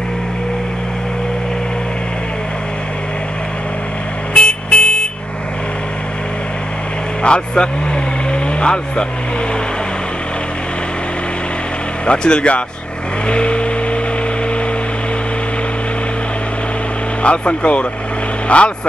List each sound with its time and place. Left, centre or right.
4.3 s vehicle: left
7.2 s speech: left
8.3 s vehicle: left
12.1 s speech: left
13.3 s vehicle: left
17.2 s speech: left